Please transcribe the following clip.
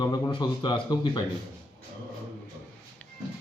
আমরা কোনো সদুত্তর আজকে অবধি পাইনি।